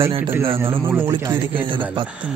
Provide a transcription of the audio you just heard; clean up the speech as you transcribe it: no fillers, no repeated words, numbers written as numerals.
എന്താ നമ്മൾ മുകളിൽ കയറി കഴിഞ്ഞാൽ 10.